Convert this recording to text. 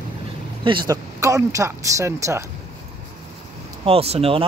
This is the contact centre, also known